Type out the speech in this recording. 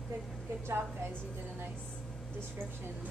Good job, guys. You did a nice description.